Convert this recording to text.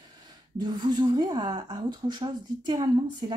De vous ouvrir à autre chose, littéralement, c'est là.